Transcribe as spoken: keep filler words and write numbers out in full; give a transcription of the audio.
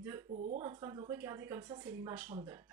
De haut, en train de regarder comme ça, c'est l'image qu'on donne.